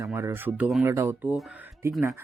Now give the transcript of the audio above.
আমার শুদ্ধ বাংলাটা অত ঠিক না।